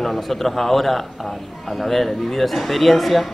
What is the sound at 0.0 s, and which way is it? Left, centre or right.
A man's voice, centre.